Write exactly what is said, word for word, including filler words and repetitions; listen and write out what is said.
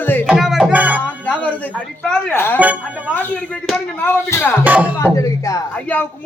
என்ன வருது? வாந்தி தான் வருது. அடிப்பாவியா, அந்த வாந்தி எடுக்க வைக்க தான் நான் வந்துக்கிறேன். என்ன வாந்தி எடுக்கா? ஐயாவுக்கு.